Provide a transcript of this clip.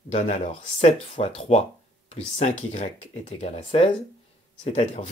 Donne alors 7 fois 3 plus 5y est égal à 16, c'est-à-dire